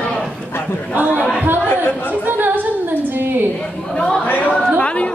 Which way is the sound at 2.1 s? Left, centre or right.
Right.